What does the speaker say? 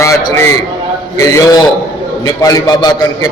શ્રી કે જેઓ નેપાળી બાબા તરીકે.